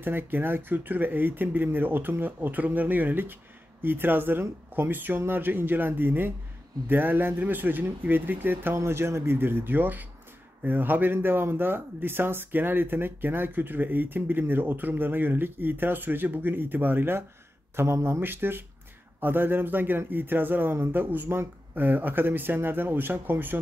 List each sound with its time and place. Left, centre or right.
0.0 s speech: right